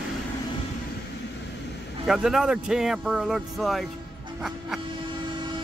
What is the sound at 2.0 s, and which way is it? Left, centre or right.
Speech, centre.